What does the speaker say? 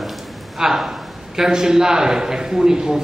A cancellare alcuni conflitti.